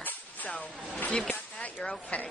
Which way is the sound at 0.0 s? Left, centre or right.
Left.